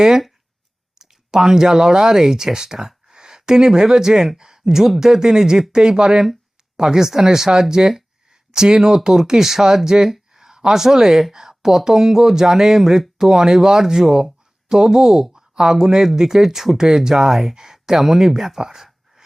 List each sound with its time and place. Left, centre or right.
0.9 s speech: centre